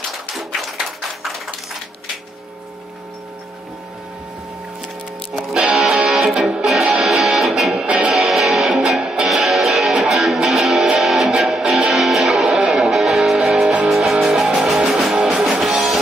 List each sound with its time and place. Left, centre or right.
0.7 s a sound: centre
5.3 s music: centre
7.7 s music: right
8.1 s music: centre
9.3 s music: centre
11.9 s music: centre
14.8 s music: centre
15.6 s music: centre